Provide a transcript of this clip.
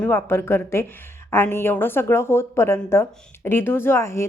मी वापर करते. आणि एवढं सगळं होतपर्यंत रिधू जो आहे.